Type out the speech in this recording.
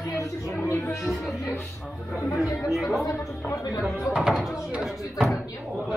Życie wiesz, tym bardziej jak na przykład na samym początku masz.